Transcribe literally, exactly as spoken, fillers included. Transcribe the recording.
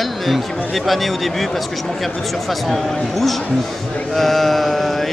Qui m'ont dépanné au début parce que je manquais un peu de surface en rouge. Euh, et